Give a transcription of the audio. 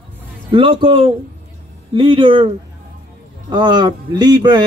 Local leader, Lee Brand.